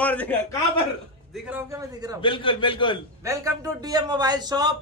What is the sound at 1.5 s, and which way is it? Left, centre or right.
Speech, centre.